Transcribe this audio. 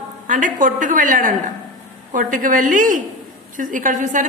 అంటే కొట్టుకు వెళ్ళాడంట. కొట్టుకు వెళ్ళి ఇక్కడ చూసారు.